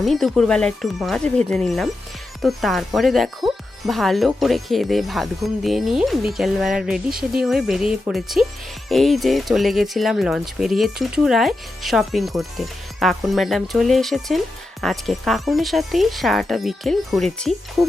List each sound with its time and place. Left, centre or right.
0.0 s speech: centre